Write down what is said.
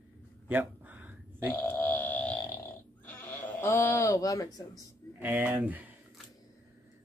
Yep. See? Oh, that makes sense. And